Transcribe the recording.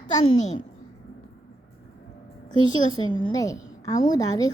따님 글씨가 써있는데 아무 나를.